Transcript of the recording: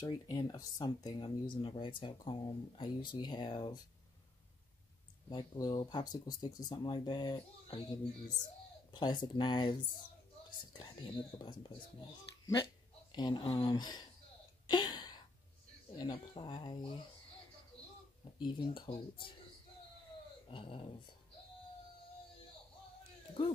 Straight end of something. I'm using a rat tail comb. I usually have like little popsicle sticks or something like that. Or you can use plastic knives. That's a good idea. I need to go buy some plastic knives. And apply an even coat of the glue.